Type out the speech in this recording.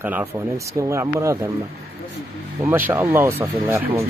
كنعرفو هنا مسكين الله يعمرها دار وما شاء الله وصافي، الله يرحمه.